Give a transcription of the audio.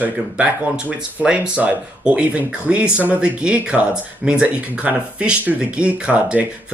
Token back onto its flame side, or even clear some of the gear cards, means that you can kind of fish through the gear card deck for